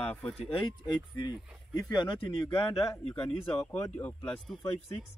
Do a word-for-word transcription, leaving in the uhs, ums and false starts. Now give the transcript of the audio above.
forty-eight eighty-three. If you are not in Uganda, you can use our code of plus two five six.